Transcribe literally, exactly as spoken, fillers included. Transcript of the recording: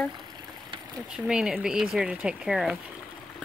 Which would mean it'd be easier to take care of.